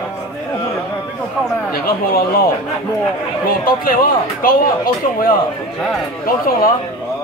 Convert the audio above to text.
Ces koj hluas los laus? Hluas tau dlej ua, kaub, kaub xyooj ua yog? Kaub xyooj los?